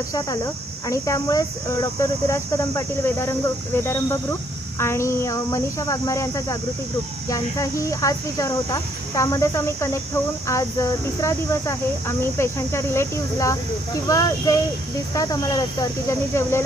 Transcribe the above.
लक्षात आलं आणि त्यामुळेच डॉक्टर ऋतुराज कदम पाटील वेदारंभ ग्रुप आणि मनीषा वाघमारे यांचा जागृती ग्रुप यांचाही हाच विचार होता. त्यामध्येच आम्ही कनेक्ट होऊन आज तिसरा दिवस आहे. आम्ही पेशंटच्या रिलेटिव्जला किंवा जे दिसतात आम्हाला रस्त्यावर की ज्यांनी जेवलेलं.